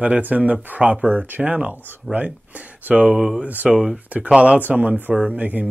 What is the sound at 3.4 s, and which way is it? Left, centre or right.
Speech, right.